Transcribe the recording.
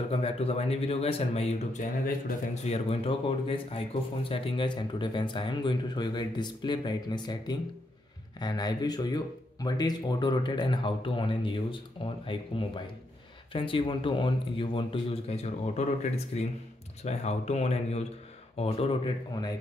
Welcome back to the my new video guys and my YouTube channel guys. Today friends we are going to talk about guys iQOO phone setting guys, and today friends I am going to show you guys display brightness setting, and I will show you what is auto rotate and how to on and use on iQOO mobile. Friends, you want to use guys your auto rotate screen, so how to on and use auto rotate on iQOO.